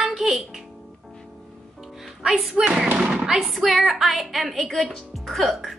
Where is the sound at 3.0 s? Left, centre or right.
Centre.